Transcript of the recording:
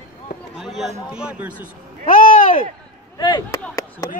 Alyan B versus Hey! Sorry.